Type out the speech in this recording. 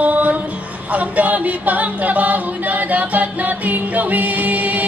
Ang dami pang trabaho na dapat nating gawin.